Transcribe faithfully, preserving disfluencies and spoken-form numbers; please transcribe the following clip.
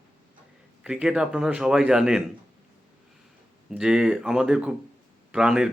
Cricket আপনারা সবাই জানেন যে আমাদের খুব প্রাণের।